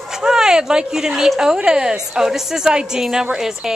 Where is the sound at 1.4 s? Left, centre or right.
Centre.